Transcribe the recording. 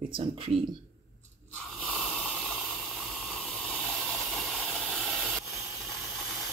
With some cream.